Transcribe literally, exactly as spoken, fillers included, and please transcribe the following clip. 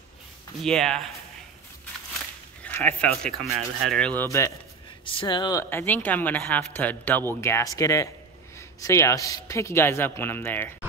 Yeah, I felt it coming out of the header a little bit. So I think I'm gonna have to double gasket it. So yeah, I'll pick you guys up when I'm there.